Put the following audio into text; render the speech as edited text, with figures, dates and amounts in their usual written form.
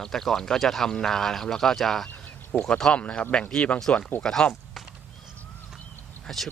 แต่ก่อนก็จะทำนานะครับ แล้วก็จะปลูกกระท่อมนะครับ แบ่งที่บางส่วนปลูกกระท่อม